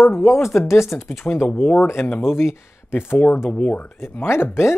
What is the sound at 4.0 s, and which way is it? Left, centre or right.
Speech, left.